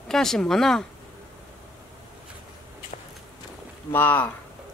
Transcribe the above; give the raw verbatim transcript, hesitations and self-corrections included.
干什么呢？妈。